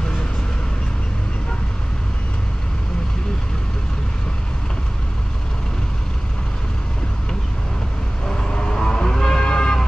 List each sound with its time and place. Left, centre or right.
8.3 s vehicle: centre